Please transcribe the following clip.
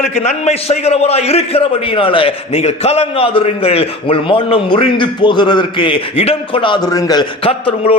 உங்களுக்கு நன்மை செய்கிறவராய் இருக்கிறபடியினால நீங்கள் கலங்காதிருங்கள். உங்கள் மனம் முறிந்து போகிறதற்கு இடம் கொடாதிருங்கள். கர்த்தர் உங்களோடு.